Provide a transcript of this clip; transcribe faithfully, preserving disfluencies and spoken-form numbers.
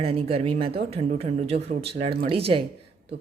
ઉનાળાની ગરમીમાં તો ઠંડુ ઠંડુ જો ફ્રૂટ સલાડ મળી જાય તો.